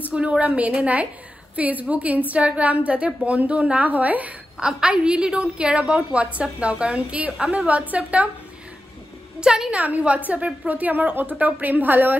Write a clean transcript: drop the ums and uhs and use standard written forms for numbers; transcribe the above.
গুলো ওরা মেনে নেয়, ফেসবুক, ইনস্টাগ্রাম যাতে বন্ধ না হয়। I really don't care about WhatsApp now, কারণ কি আমি হোয়াটসঅ্যাপটা জানি না, আমি হোয়াটসঅ্যাপের প্রতি আমার অতটাও প্রেম ভালোবাসা।